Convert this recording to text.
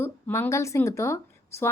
Mangal సింగ్తో.